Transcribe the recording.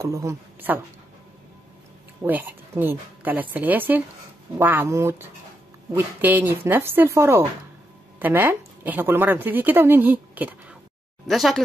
كلهم سوا. 1 2 3 سلاسل وعمود والتاني في نفس الفراغ. تمام. إحنا كل مرة بنبتدي كده وننهي كده. ده شكل.